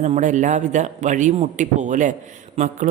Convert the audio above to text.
നമ്മുടെ എല്ലാവിധ വഴിയും മുട്ടിപ്പോകും അല്ലേ? മക്കൾ.